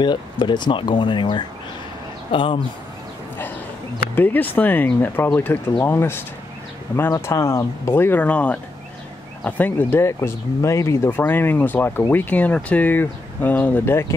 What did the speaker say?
Bit, but it's not going anywhere. The biggest thing that probably took the longest amount of time, believe it or not, I think the deck was maybe, the framing was like a weekend or two. The decking.